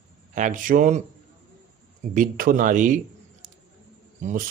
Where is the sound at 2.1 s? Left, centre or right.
Right.